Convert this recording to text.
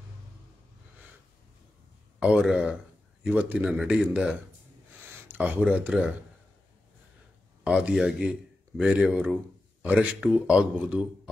ಅವರ ಇವತ್ತಿನ ನಡೆಯಿಂದ ಅಹೋರಾತ್ರ ಆದಿಯಾಗಿ ಬೇರೆಯವರು ಅರೆಸ್ಟು ಆಗಬಹುದು.